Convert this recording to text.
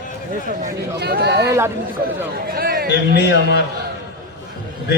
এমনি আমার।